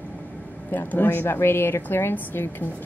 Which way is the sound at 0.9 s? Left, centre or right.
Left.